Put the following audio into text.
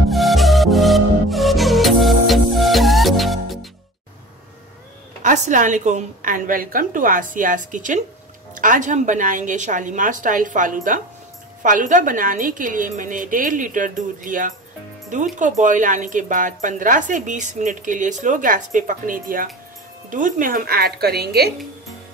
अस्सलाम वालेकुम and welcome to Asiya's kitchen. आज हम बनाएंगे शालीमार स्टाइल फालूदा। फालूदा बनाने के लिए मैंने 1.5 लीटर दूध लिया। दूध को बॉईल आने के बाद 15 से 20 मिनट के लिए स्लो गैस पे पकने दिया। दूध में हम ऐड करेंगे।